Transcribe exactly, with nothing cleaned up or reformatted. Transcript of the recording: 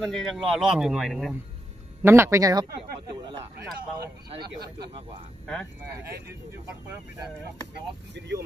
มันยังรอรอบอยู่หน่อยหนึ่งนะ น้ำหนักเป็นไงครับ เกี่ยวเขาจูนแล้วล่ะ หนักเบา น่าจะเกี่ยวกับจูนมากกว่า ฮะ วิทยุ